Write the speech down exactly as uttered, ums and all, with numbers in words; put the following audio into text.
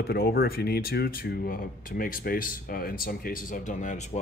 Flip it over if you need to, to, uh, to make space. Uh, in some cases, I've done that as well.